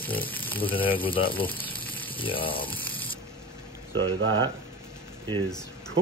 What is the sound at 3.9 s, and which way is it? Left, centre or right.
Speech, right.